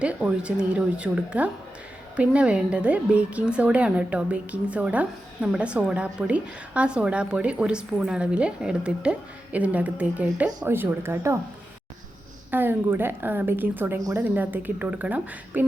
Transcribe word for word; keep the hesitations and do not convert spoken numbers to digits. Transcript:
ഒഴിച്ച് നീരൊഴിച്ച് കൊടുക്കുക. പിന്നെ വേണ്ടത് ബേക്കിംഗ് സോഡയാണ് കേട്ടോ. ബേക്കിംഗ് സോഡ, നമ്മുടെ സോഡാപ്പൊടി. ആ സോഡാപ്പൊടി ഒരു സ്പൂൺ അളവിൽ എടുത്തിട്ട് ഇതിന്റെ അകത്തേക്കായിട്ട് ഒഴിച്ചു കൊടുക്കുക കേട്ടോ. അതും കൂടെ ബേക്കിംഗ് സോഡയും കൂടെ ഇതിന്റെ അകത്തേക്ക് ഇട്ട് കൊടുക്കണം. പിന്നെ.